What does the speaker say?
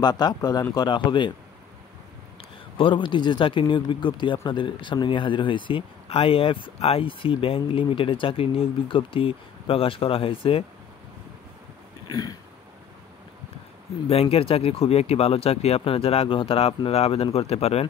ভাতা প্রদান করা হবে। পরবর্তী যে চাকরি নিয়োগ বিজ্ঞপ্তি আপনাদের সামনে নিয়ে হাজির হয়েছি, IFIC bank লিমিটেডের চাকরি নিয়োগ বিজ্ঞপ্তি প্রকাশ করা হয়েছে। ব্যাংকের চাকরি খুবই একটি ভালো চাকরি, আপনারা যারা আগ্রহ তারা আপনারা আবেদন করতে পারবেন।